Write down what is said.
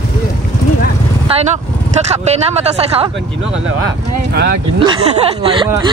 ไปเนาะ เธอขับเป็นนะ มอเตอร์ไซค์เขา ပိူၼ်ႈၵိၼ်ၼေႃႈၵၼ်လႄႈဝႃႈ ၵိၼ်ၼေႃႈ လႆႈမႃး။